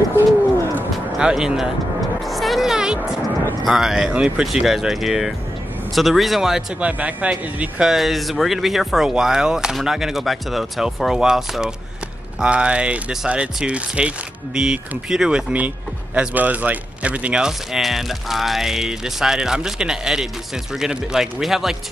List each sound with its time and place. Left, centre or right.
1.1 s speech: centre
2.2 s music: centre
3.6 s speech: centre
6.8 s speech: right
7.8 s speech: centre
12.4 s speech: centre
16.2 s speech: right; by 21.7 s centre